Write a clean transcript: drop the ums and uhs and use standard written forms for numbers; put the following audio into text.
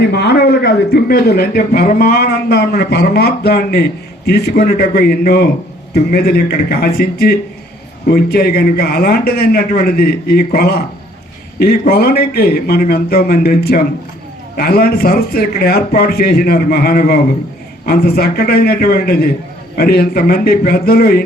మానవులు కాదు, తుమ్మెదలు అంటే పరమానందాన్ని పరమార్థాన్ని తీసుకునేటకు ఎన్నో తుమ్మెదలు ఇక్కడికి ఆశించి వచ్చాయి కనుక అలాంటిదైనటువంటిది ఈ కొలనికి మనం ఎంతోమంది వచ్చాం. అలాంటి సరస్సు ఇక్కడ ఏర్పాటు చేసినారు మహానుభావులు. అంత చక్కటైనటువంటిది. మరి ఎంతమంది పెద్దలు.